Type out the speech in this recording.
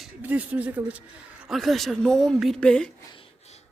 Bir de üstümüze kalır. Arkadaşlar, No 11B.